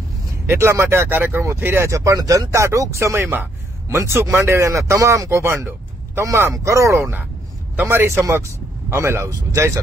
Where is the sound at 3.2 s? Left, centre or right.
Right.